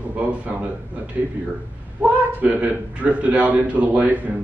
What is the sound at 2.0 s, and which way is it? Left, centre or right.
A man's voice, right.